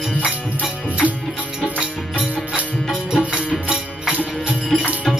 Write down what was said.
(no speech)